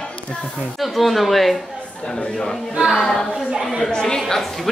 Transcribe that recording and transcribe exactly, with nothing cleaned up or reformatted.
Still blown away. I know you are. See, that's